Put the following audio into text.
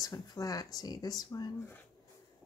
This one flat. See this one?